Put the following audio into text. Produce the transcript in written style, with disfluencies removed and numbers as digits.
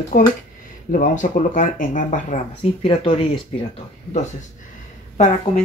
COVID, lo vamos a colocar en ambas ramas, inspiratoria y expiratoria. Entonces, para comenzar.